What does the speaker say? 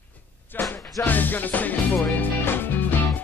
Johnny's gonna sing it for you.